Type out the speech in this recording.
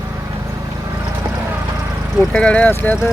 मोठ्या गाड्या असल्या तर.